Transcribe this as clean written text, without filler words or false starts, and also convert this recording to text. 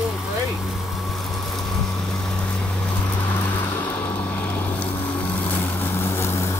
Doing great.